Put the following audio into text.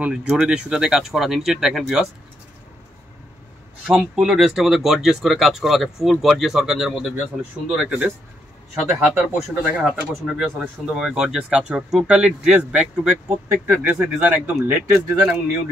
জোরে দিয়ে সুতা দিয়ে কাজ করা আছে। নিচে দেখেন ভিউয়ার্স, সম্পূর্ণ ড্রেসটার মধ্যে গর্জিয়াস করে কাজ করা আছে, ফুল গর্জিয়াস অর্গানজার মধ্যে ভিউয়ার্স, অনেক সুন্দর একটা ড্রেস। সাথে হাতার পোর্শনটা দেখেন, হাতার পোর্শনটা ভিউয়ার্স অনেক সুন্দরভাবে গর্জিয়াস কাজ করা। Totally dress back to back, প্রত্যেকটা ড্রেসের ডিজাইন একদম লেটেস্ট ডিজাইন এবং নিউ।